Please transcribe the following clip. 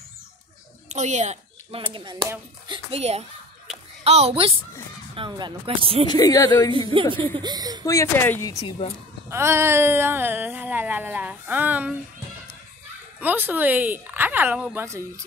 Oh yeah, I'm gonna get my nail. But yeah. Oh, what's? I don't got no question. You got no YouTuber. Who your favorite YouTuber? Mostly, I got a whole bunch of YouTubers.